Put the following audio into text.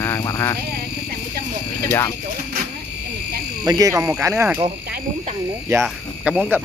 À các bạn ha. Dạ. Bên kia còn một cái nữa hả cô? Một cái 4 tầng nữa. Dạ, cái 4